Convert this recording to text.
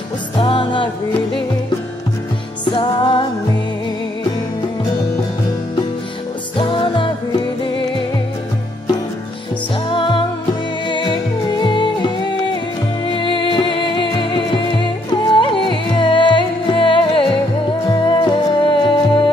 Установили сами, установили сами.